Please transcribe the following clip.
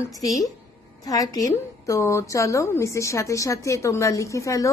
3 13। তো চলো মিসের সাথে সাথে তোমরা লিখে ফেলো।